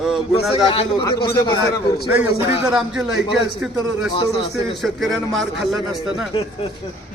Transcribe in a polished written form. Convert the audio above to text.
गुन्हा दाखल होतो. नाही, एवढी जर आमची लायकी असती तर रस्त्यावर रस्ते शेतकऱ्यांना मार खाल्ला नसता ना.